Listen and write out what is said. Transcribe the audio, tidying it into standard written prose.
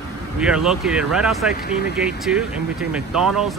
We are located right outside Kadena Gate 2, in between McDonald's